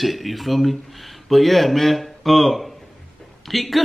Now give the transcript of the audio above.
Shit, you feel me? But yeah, man. He good.